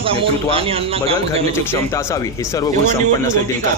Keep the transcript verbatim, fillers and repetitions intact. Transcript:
नेतृत्व, बदल घडण्याची क्षमता असावी. हे सर्व गुण संपन्न असलेले दिनकर.